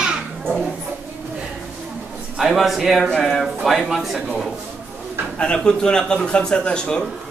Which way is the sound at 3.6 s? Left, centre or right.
Centre.